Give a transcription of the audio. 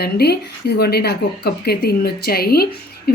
అండి. ఇదిగోండి, నాకు ఒక కప్పుకి అయితే ఇన్ని వచ్చాయి.